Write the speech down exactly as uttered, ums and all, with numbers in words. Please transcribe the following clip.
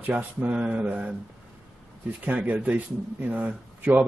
Adjustment and just can't get a decent, you know, job.